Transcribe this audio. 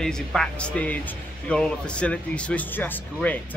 Backstage, you got all the facilities, so it's just great.